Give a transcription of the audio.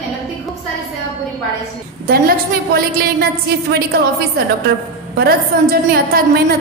લગતી ખૂબ સારી સેવા પૂરી પાડે છે. Dhanlaxmi પોલીક્લિનિકના chief medical officer doctor ભરત સંજોટની અથાગ મહેનત.